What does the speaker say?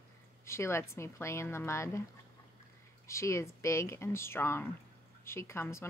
She lets me play in the mud. She is big and strong. She comes when